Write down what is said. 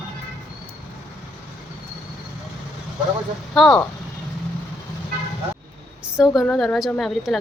બરાબર છે. હા. સો ઘરનો દરવાજો અમે આવી રીતે.